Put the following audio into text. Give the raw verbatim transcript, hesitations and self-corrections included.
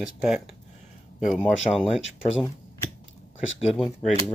This pack, we have a Marshawn Lynch Prism, Chris Godwin, rated.